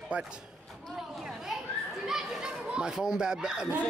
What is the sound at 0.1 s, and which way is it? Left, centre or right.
Speech, right.